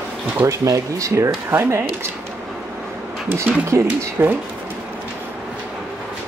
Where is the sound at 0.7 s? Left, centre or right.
Right.